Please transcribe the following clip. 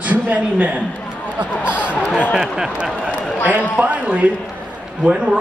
Too many men. And finally, when we're